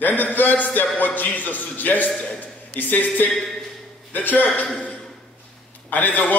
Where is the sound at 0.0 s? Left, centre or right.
Left.